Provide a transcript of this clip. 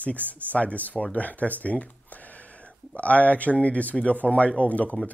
Six sides for the testing. I actually need this video for my own documentation.